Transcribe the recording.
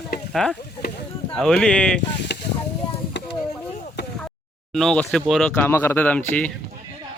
हा Holy. No, कसले पोरं कामं करतात आमची.